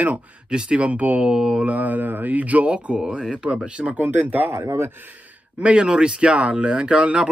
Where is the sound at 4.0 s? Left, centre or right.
Right.